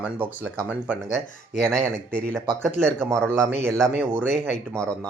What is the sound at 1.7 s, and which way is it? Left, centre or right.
Speech, centre.